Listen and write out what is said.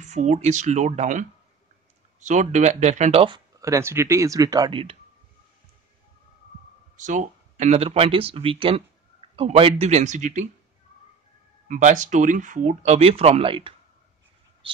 Food is slowed down, so development of rancidity is retarded. So another point is we can avoid the rancidity by storing food away from light.